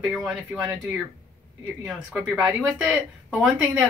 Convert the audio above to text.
Bigger one if you want to do your you know, scrub your body with it. But one thing that